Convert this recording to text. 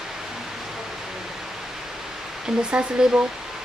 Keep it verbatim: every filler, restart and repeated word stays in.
And the size label.